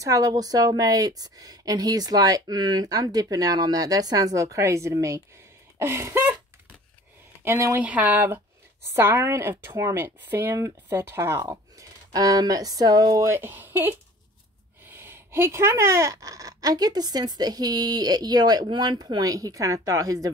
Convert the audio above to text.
High-level soulmates, and he's like, I'm dipping out on that. That sounds a little crazy to me. And then we have Siren of Torment, Femme Fatale. So he kind of, I get the sense that he, you know, at one point he kind of thought his